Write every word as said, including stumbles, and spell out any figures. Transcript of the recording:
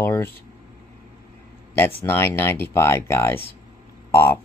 That's nine ninety-five, guys, off.